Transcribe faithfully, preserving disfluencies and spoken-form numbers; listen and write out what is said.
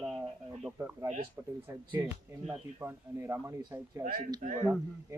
Doctor Rajesh Patel સાહેબ છે એમનાથી પણ અને રામાણી સાહેબ છે આઈસીડીપી વાળા.